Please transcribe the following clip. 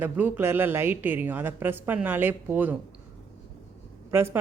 Blue கலரில் light எரியும். அதை ப்ரெஸ் பண்ணாலே போதும். ப்ரெஸ்.